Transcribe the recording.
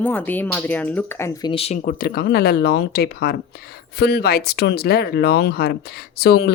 அதே மாதிரியான look and finishing கொடுத்துருக்காங்க. நல்லா லாங் டைப் ஹாரம், ஃபுல் ஒயிட் ஸ்டோன்ஸில் லாங் ஹாரம். ஸோ உங்களுக்கு.